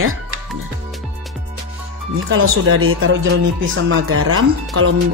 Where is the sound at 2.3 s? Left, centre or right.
Right.